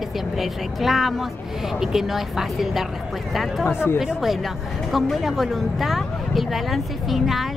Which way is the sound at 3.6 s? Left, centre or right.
Left.